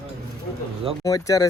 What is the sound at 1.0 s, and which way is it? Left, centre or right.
Speech, centre.